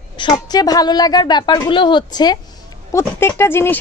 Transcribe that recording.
সবচেয়ে ভালো লাগার ব্যাপারগুলো হচ্ছে প্রত্যেকটা জিনিস।